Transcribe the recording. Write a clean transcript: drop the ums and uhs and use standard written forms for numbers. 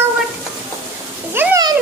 Is it?